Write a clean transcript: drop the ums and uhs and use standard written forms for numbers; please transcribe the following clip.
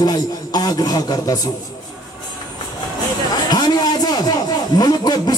आग्रह गर्दछौँ। हामी आज मुलुकको।